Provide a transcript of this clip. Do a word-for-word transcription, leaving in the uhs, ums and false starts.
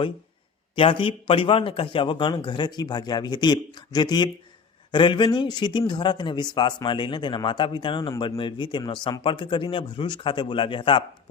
હોય ત્યાંથી પરિવારને કહ્યા વગર ઘરેથી ભાગી આવી હતી. જેથી રેલવેની she team દ્વારા તેને વિશ્વાસમાં લઈને તેના માતા પિતાનો નંબર મેળવી તેમનો સંપર્ક કરીને ભરૂચ ખાતે બોલાવ્યા હતા.